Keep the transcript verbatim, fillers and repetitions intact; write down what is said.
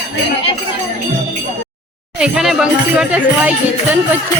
এখানে বংশীবটে সবাই কীর্তন করছে।